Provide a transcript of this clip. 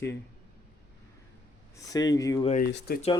সেই view guys. তো চলো।